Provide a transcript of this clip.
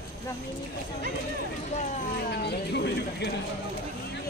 Nah, ini.